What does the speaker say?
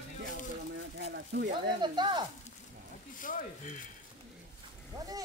Por la mañana la suya, ¿dónde está? Aquí estoy.